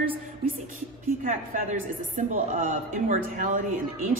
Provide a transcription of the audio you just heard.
We see peacock feathers as a symbol of immortality in the ancient.